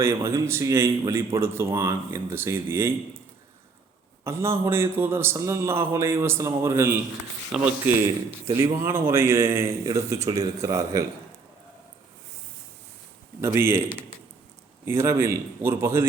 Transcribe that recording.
மகிழ்ச்சியை வெளிப்படுத்துவான் என்ற செய்தியை அல்லாஹுடைய தூதர் ஸல்லல்லாஹு அலைஹி வஸல்லம் அவர்கள் நமக்கு தெளிவான முறையிலே எடுத்துச் சொல்லியிருக்கிறார்கள். நபியே, இரவில் ஒரு பகுதி.